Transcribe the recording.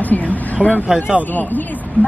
后面拍照这么。